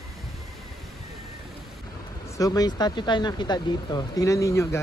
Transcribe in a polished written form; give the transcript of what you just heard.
So may statue tayo nakita dito. Tingnan ninyo, guys.